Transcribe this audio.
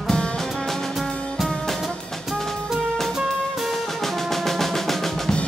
(no speech)